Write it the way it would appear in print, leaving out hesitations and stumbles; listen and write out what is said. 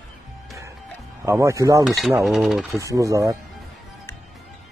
Ama kilo almışsın ha. Oo, turşumuz da var.